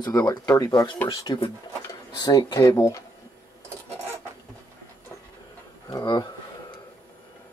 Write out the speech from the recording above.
So they're like 30 bucks for a stupid sync cable.